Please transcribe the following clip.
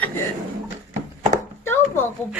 또 먹어볼게요.